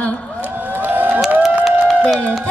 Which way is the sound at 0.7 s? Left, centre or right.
Right.